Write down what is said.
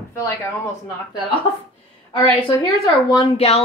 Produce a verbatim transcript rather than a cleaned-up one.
I feel like I almost knocked that off. All right, so here's our one gallon.